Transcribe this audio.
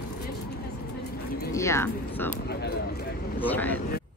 Yeah, so let's try it.